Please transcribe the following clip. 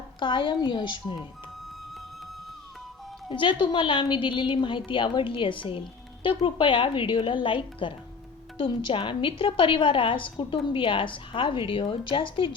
कायम यश मिळेल. जर तुम्हाला मी दिलेली माहिती आवडली असेल तर कृपया व्हिडिओला लाईक करा. तुमच्या मित्रपरिवारास, कुटुंबियास हा व्हिडिओ जास्तीत